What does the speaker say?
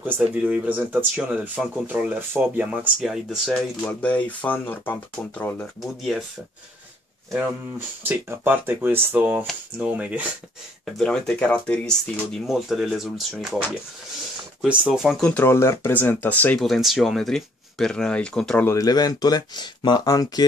Questo è il video di presentazione del Fan Controller Phobya Max Guide 6 Dual Bay Fan or Pump Controller VDF. Sì, a parte questo nome che è veramente caratteristico di molte delle soluzioni Phobya. Questo fan controller presenta 6 potenziometri per il controllo delle ventole, ma anche